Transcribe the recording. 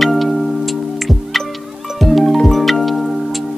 (no speech)